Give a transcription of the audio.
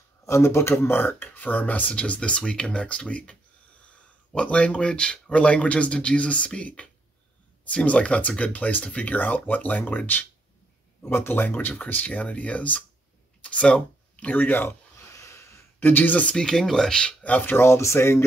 on the book of Mark for our messages this week and next week. What language or languages did Jesus speak? Seems like that's a good place to figure out what the language of Christianity is. So here we go. Did Jesus speak English? After all, the saying